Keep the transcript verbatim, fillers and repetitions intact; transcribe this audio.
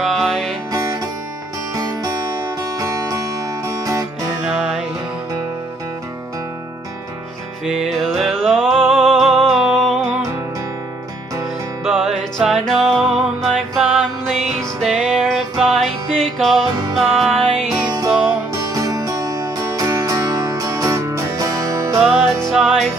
Cry. And I feel alone, but I know my family's there if I pick up my phone. But I